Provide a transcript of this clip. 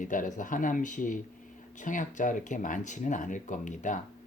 그래서 하남시 청약자 이렇게 많지는 않을 겁니다.